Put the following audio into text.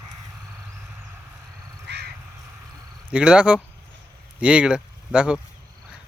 इकडे दाखव, ये इकडं दाखव.